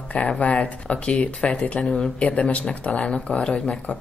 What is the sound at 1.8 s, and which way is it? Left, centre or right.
Speech, left.